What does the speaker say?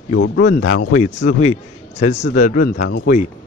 有论坛会，智慧城市的论坛会。